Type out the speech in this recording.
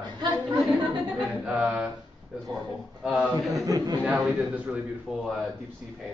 And it was horrible. And Natalie did this really beautiful deep sea painting.